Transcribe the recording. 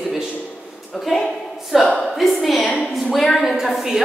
Exhibition. Okay? So, this man, he's wearing a keffiyeh.